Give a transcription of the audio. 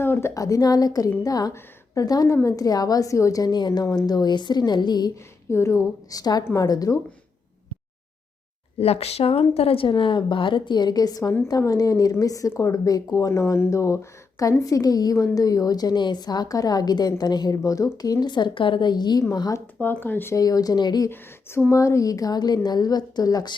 2014ರಿಂದ ಪ್ರಧಾನಮಂತ್ರಿ ಆವಾಸ್ ಯೋಜನೆ ಅನ್ನೋ ಒಂದು ಹೆಸರಿನಲ್ಲಿ ಇವರು ಸ್ಟಾರ್ಟ್ ಮಾಡಿದ್ರು. ಲಕ್ಷಾಂತರ ಜನ ಭಾರತೀಯರಿಗೆ ಸ್ವಂತ ಮನೆ ನಿರ್ಮಿಸಿಕೊಡಬೇಕು ಅನ್ನೋ ಒಂದು ಕನಸಿಗೆ ಈ ಒಂದು ಯೋಜನೆ ಸಾಕಾರ ಆಗಿದೆ ಅಂತಲೇ ಹೇಳ್ಬೋದು. ಕೇಂದ್ರ ಸರ್ಕಾರದ ಈ ಮಹತ್ವಾಕಾಂಕ್ಷೆಯ ಯೋಜನೆಯಡಿ ಸುಮಾರು ಈಗಾಗಲೇ 40 ಲಕ್ಷ.